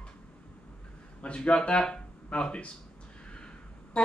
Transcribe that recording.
Once you've got that, mouthpiece.